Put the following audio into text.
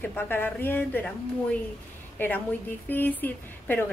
Que pagar arriendo, era muy difícil, pero